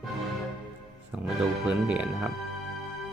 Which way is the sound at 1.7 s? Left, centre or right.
Centre.